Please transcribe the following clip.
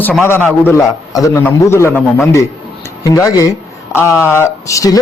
ಸಮಾಧಾನ ಆಗುವುದಿಲ್ಲ, ಅದನ್ನು ನಂಬುವುದಿಲ್ಲ ನಮ್ಮ ಮಂದಿ. ಹಿಂಗಾಗಿ ಆ ಶಿಲೆ.